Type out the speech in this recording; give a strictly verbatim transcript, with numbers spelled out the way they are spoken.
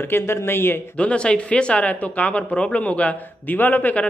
घर के अंदर नहीं है, दोनों साइड फेस आ रहा है, तो कहाँ पर प्रॉब्लम होगा, दीवारों पे करंट।